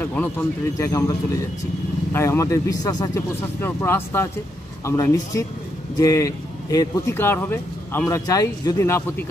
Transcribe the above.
গণতন্ত্রের জায়গায় আমরা চলে যাচ্ছি। তাই আমাদের বিশ্বাস আছে, প্রশাসনের উপর আস্থা আছে, আমরা নিশ্চিত যে এর প্রতিকার হবে। আমরা চাই যদি না প্রতিকার।